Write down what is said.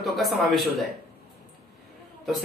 का समावेश हो जाए। तो।